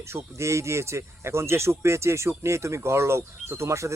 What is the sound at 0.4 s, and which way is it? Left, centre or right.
Speech, right.